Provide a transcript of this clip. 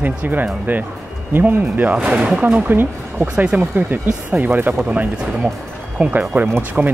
センチぐらいなので、日本ではあったり他の国、国際線も含めて一切言われたことないんですけども、今回はこれ持ち込め。